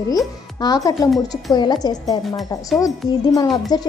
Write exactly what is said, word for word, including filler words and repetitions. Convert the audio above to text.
ఆకు అట్లా ముడుచుకుపోయేలా చేస్తాయి అన్నమాట. సో ఇది మనం అబ్జర్వ్.